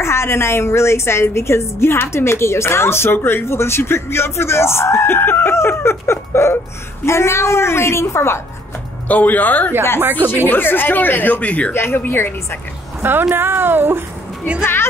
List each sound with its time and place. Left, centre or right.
0.0 s a woman's voice: left
9.0 s speech: left
11.7 s a woman's voice: left
12.0 s speech: left
13.3 s speech: right
14.6 s speech: left